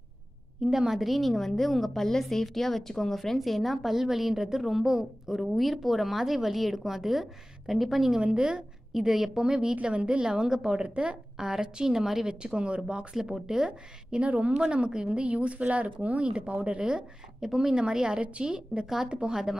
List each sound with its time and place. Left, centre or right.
0.7 s a woman's voice: centre
5.4 s a woman's voice: centre
8.2 s speech: right
8.9 s a woman's voice: centre
12.4 s speech: right
13.1 s a woman's voice: centre
13.7 s a woman's voice: right
14.6 s speech: right